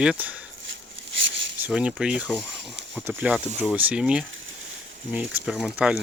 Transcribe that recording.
Привіт! Сьогодні приїхав утепляти бджолосім'ї. Мій експериментальний.